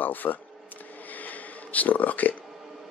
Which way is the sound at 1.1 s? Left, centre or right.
Left.